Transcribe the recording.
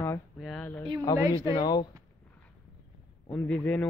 Ja, Leute. Abonniert den auch. Und wir sehen